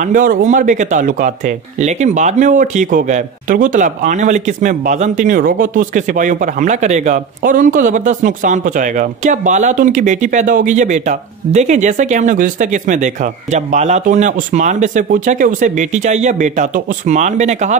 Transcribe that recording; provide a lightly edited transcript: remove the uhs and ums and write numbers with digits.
बे और उमर बे के ताल्लुकात थे, लेकिन बाद में वो ठीक हो गए। तुर्गुत अल्प आने वाली किस्म बाज़ंतीनी रोगोतूस के सिपाहियों पर हमला करेगा और उनको जबरदस्त नुकसान पहुंचाएगा। क्या बालातून की बेटी पैदा होगी या बेटा? देखें, जैसा कि हमने गुज़िश्ता किस्म में देखा, जब बालातून ने उस्मान बे से पूछा कि उसे बेटी चाहिए या बेटा, तो उस्मान बे ने कहा।